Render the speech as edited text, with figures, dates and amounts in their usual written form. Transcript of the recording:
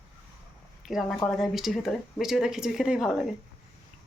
কি রান্না করা যায় বৃষ্টির ভেতরে? বৃষ্টির ভেতরে খিচুড়ি খেতেই ভালো লাগে।